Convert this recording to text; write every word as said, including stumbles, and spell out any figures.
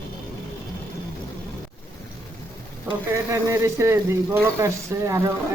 তরকারিটা নেড়ে ছেড়ে দিই, বলক আসছে আরও।